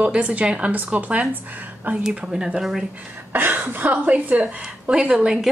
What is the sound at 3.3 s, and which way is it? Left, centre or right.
A woman's voice, right.